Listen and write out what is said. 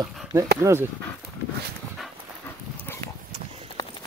Не, גיב מיר.